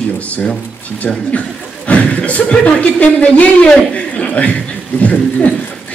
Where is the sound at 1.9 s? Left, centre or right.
Left.